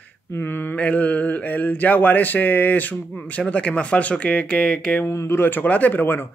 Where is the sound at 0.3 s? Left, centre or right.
Left.